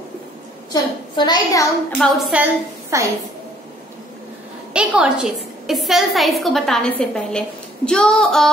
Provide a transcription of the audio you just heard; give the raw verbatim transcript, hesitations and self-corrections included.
चलो, so write down about cell size. एक और चीज इस सेल साइज को बताने से पहले, जो।